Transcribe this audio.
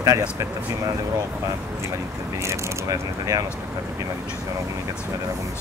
L'Italia aspetta prima l'Europa, prima di intervenire come governo italiano, aspetta prima che ci sia una comunicazione della Commissione.